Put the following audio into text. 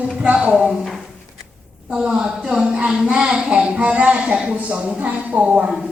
พระองค์ ตลอดจนอำนาจแห่งพระราชกุศลทั้งปวง